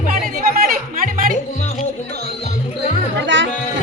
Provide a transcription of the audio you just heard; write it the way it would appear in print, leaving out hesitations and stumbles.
ಮಾಡಿ, ನೀವೇ ಮಾಡಿ ಮಾಡಿ ಮಾಡಿ.